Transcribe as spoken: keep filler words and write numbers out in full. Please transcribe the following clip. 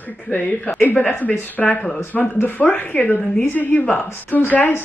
Gekregen. Ik ben echt een beetje sprakeloos. Want de vorige keer dat Denise hier was, toen zei ze.